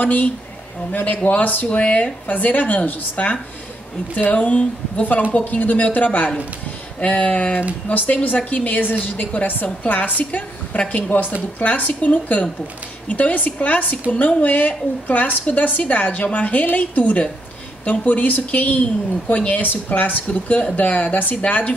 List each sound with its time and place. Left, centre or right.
0.0 s a woman's voice: left
1.8 s a woman's voice: left
20.4 s speech: left